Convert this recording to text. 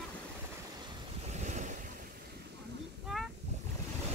Tạm biệt nha.